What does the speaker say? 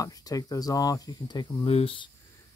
You take those off, you can take them loose.